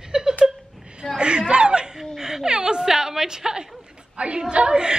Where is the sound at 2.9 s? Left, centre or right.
Centre.